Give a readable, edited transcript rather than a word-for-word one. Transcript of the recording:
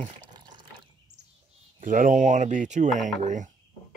Because I don't want to be too angry.